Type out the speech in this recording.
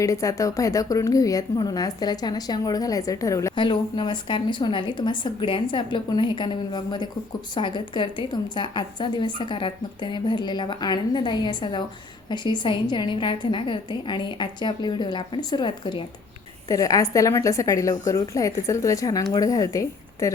वेळेचा आता फायदा करून घेऊयात म्हणून आज त्याला छान अशी आंघोळ घालायचं ठरवलं. हॅलो, नमस्कार, मी सोनाली, तुम्हा सगळ्यांचं आपलं पुन्हा एका नवीन ब्लॉगमध्ये खूप खूप स्वागत करते. तुमचा आजचा दिवस सकारात्मकतेने भरलेला व आनंददायी असा जावो अशी साईंचरणी प्रार्थना करते आणि आजच्या आपल्या व्हिडिओला आपण सुरुवात करूयात. तर आज त्याला म्हटलं सकाळी लवकर उठला आहे तर चल तुला छान आंघोळ घालते. तर